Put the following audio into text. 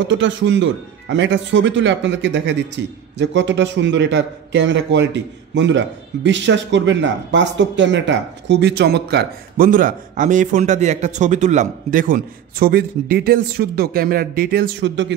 কতটা সুন্দর, আমি একটা ছবি তুলে আপনাদেরকে দেখা দিচ্ছি যে কতটা সুন্দর এটার ক্যামেরা কোয়ালিটি। বন্ধুরা বিশ্বাস করবেন না, বাস্তব ক্যামেরাটা খুবই চমৎকার। বন্ধুরা আমি এই ফোনটা দিয়ে একটা ছবি তুললাম, দেখুন ছবির ডিটেলস শুদ্ধ, ক্যামেরার ডিটেলস শুদ্ধ।